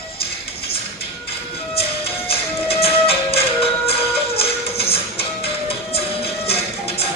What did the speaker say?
(no speech)